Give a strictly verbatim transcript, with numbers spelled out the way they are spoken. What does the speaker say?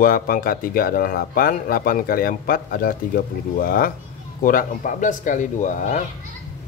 dua pangkat tiga adalah delapan, delapan kali empat adalah tiga puluh dua, kurang empat belas kali dua.